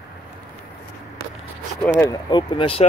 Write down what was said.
Let's go ahead and open this up.